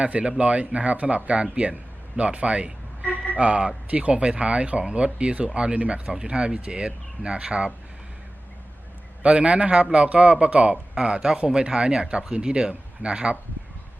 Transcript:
เสร็จเรียบร้อยนะครับสำหรับการเปลี่ยนหลอดไฟ ที่โคมไฟท้ายของรถ Isuzu All New D-Max 2.5 VGS นะครับ ต่อจากนั้นนะครับเราก็ประกอบเจ้าโคมไฟท้ายเนี่ยกลับคืนที่เดิมนะครับ